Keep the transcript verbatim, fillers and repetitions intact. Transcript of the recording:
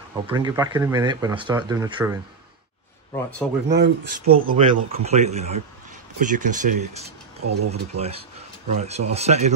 I'll bring you back in a minute when I start doing the truing. Right, so we've now spoke the wheel up completely now. As you can see, it's all over the place. Right, so I set it